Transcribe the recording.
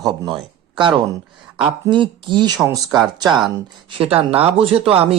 নয়, কারণ আপনি কি সংস্কার চান সেটা না বুঝে তো আমি।